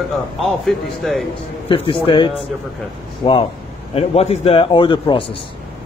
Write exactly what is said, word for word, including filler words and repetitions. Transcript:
Uh, all fifty states. fifty states. Different countries. Wow. And what is the order process?